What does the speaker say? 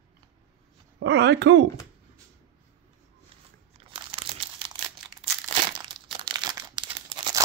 All right, cool.